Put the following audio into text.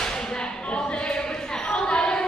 Exactly. All day, every time. All day.